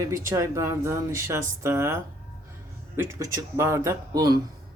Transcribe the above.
Bir çay bardağı nişasta, 3,5 bardak un.